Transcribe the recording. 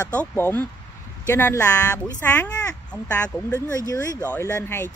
Tốt bụng, cho nên là buổi sáng á, ông ta cũng đứng ở dưới gọi lên hai.